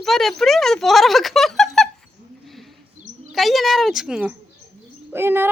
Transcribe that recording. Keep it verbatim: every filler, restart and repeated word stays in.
பாரு எப்படி அது போகிற பக்கம். கையை நேரம் வச்சுக்கோங்க. கையை நேரம்.